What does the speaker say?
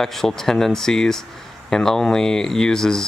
Sexual tendencies and only uses